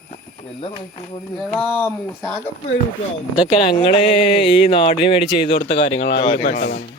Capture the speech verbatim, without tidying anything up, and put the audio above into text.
എല്ലാം നോക്കിക്കോളി. എടാ മൂസാക്ക പേര്. ഇതൊക്കെ ഞങ്ങള് ഈ നാടിന് വേണ്ടി ചെയ്തു കൊടുത്ത കാര്യങ്ങളാണ്, പെട്ടതാണ്.